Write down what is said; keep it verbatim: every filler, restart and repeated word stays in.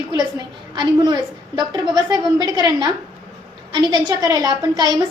बिलकुलच नाही. आणि म्हणूनच डॉक्टर बाबासाहेब आंबेडकरांना आणि त्यांच्या कार्याला आपण कायमच.